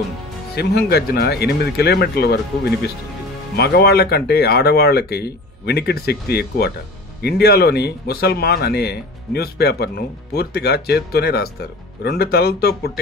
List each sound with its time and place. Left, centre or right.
0.6 s a man's voice: left
3.5 s a man's voice: left